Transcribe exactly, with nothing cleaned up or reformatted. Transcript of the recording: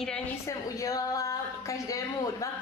Snídaní jsem udělala každému dva.